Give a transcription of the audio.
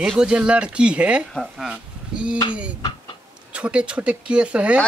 एगो जे लड़की है, हाँ। ई छोटे छोटे केस है।